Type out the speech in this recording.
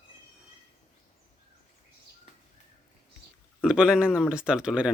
അതുപോലെ തന്നെ നമ്മുടെ സ്ഥലത്തുള്ള